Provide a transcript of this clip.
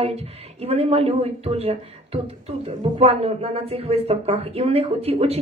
І вони малюють тут же, тут буквально на цих виставках. І у них оті очі.